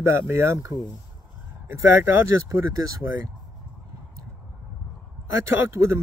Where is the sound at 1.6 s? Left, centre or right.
Right.